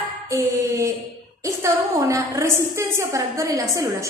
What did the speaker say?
Esta hormona resistencia para actuar en la célula.